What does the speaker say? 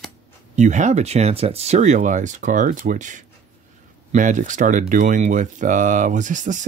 You have a chance at serialized cards, which Magic started doing with, was this the